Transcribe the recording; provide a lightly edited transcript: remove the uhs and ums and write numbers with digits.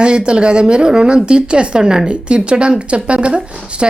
గ్రహీతలు కదా మీరు, రుణం తీర్చేస్తుండండి. తీర్చడానికి చెప్పాను కదా,